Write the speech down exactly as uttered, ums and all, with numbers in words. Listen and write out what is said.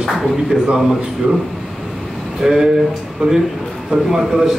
Onu bir kez daha anmak istiyorum. Ee, tabii takım arkadaşlar.